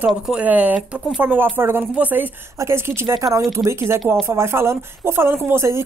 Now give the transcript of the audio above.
Tropa, conforme o Alpha vai jogando com vocês, aqueles que tiver canal no YouTube e quiser que o Alpha vai falando, vou falando com vocês aí.